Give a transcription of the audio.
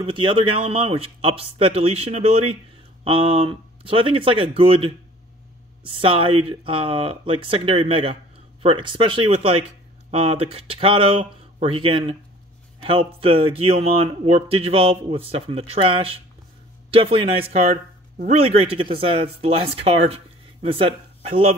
With the other Gallantmon, which ups that deletion ability. So I think it's like a good side, like secondary mega for it, especially with like the Takato, where he can help the Guilmon Warp Digivolve with stuff from the trash. Definitely a nice card. Really great to get this as the last card in the set. I love